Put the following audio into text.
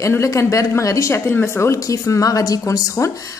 لأنه الا كان بارد ما غاديش يعطي المفعول كيف ما غادي يكون سخون.